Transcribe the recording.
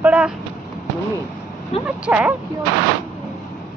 कपड़ा। मम्मी। अच्छा है।